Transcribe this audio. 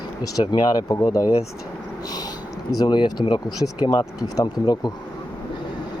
Jeszcze w miarę pogoda jest. Izoluję w tym roku wszystkie matki. W tamtym roku.